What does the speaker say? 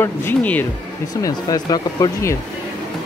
Dinheiro. Isso mesmo, faz troca por dinheiro.